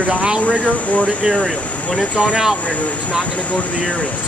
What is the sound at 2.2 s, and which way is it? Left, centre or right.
Speech, right.